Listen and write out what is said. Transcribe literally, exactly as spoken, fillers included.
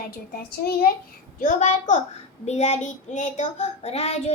જોતા સૂઈ ગઈ. જો બાળકો, બિલાડીને તો રાહ.